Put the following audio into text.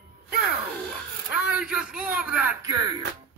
Boo! I just love that game!